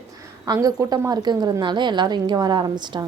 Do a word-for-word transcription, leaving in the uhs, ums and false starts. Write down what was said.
அங்கே கூட்டமாக இருக்குங்கிறதுனால எல்லோரும் இங்கே வர ஆரம்பிச்சிட்டாங்க.